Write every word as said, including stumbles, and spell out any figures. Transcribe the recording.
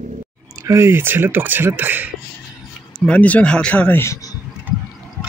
Hei chhe lutuk chhe lutuk mahni chuan hahthlak a ni.